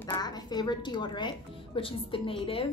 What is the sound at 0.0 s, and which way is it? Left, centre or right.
A woman's voice, centre.